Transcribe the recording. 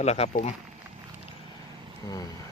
แล้วครับผม